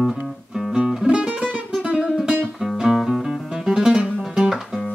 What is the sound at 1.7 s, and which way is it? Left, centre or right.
Music, centre.